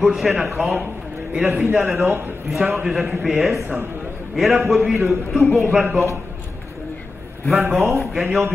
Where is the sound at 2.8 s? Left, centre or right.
Centre.